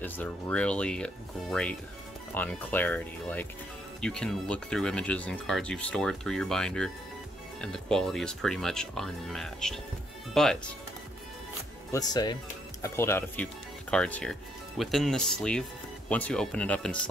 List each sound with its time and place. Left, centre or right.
0.0 s speech: centre
11.9 s speech: centre